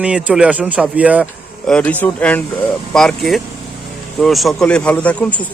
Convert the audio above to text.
নিয়ে চলে আসুন সাফিয়া রিসোর্ট অ্যান্ড পার্কে। তো সকলে ভালো থাকুন, সুস্থ।